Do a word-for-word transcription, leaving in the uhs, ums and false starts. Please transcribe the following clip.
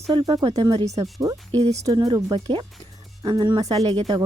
ಸ್ವಲ್ಪ ಕೊತ್ತಂಬರಿ ಸೊಪ್ಪು, ಇದಿಷ್ಟನ್ನು ರುಬ್ಬಕ್ಕೆ ನಾನು ಮಸಾಲೆಗೆ ತಗೊಂಡು.